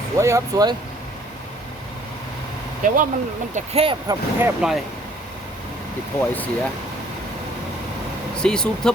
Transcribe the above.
สวยครับสวย แต่ว่ามันจะแคบครับแคบหน่อย ติดท่อไอเสีย สี่สูบเทอร์